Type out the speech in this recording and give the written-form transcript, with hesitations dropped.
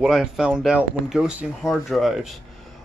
What I have found out when ghosting hard drives.